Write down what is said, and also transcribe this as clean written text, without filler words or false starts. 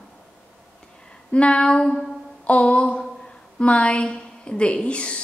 Now all my days.